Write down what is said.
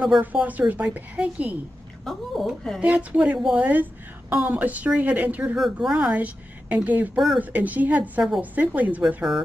Of our fosters by Peggy. Oh, okay. That's what it was. A stray had entered her garage and gave birth, and she had several siblings with her.